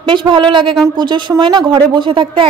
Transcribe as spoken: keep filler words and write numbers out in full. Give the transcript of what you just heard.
বেশ ভালো লাগে, কারণ পুজোর সময় না ঘরে বসে থাকতে।